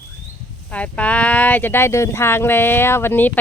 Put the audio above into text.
ไปไปจะได้เดินทางแล้ว วันนี้ไป